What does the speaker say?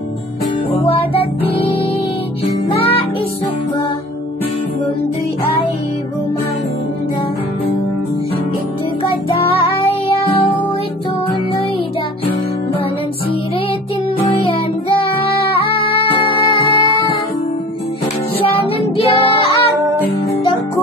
Wada di maisukba, ngem doy ay bumangon da. Ito'y kadayaw ituloy da, manan siritin mo yanda. Siya ng biyag.